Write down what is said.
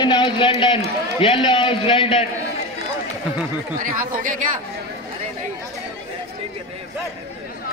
House well done, yellow house well done. अरे half हो गया क्या?